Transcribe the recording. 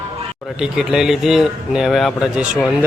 આપણે ટિકિટ લઈ લીધી ને હવે આપણે જઈશું અંદર.